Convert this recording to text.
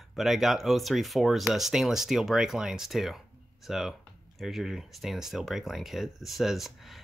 But I got 034's stainless steel brake lines too. So there's your stainless steel brake line kit. It says